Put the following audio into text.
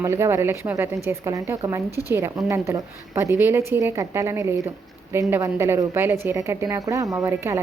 మామూలుగా వరలక్ష్మి వ్రతం చేసుకోవాలంటే ఒక మంచి చీర ఉన్నంతలో 10,000 చీరే కట్టాలని లేదు, 200 రూపాయల చీర కట్టినా కూడా అమ్మవారికి అలా.